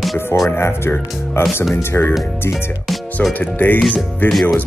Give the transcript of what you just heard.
Before and after of some interior detail. So today's video is